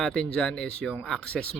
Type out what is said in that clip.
Natin dyan is yung access.